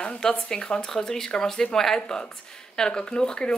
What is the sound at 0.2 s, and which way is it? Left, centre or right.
Speech, centre.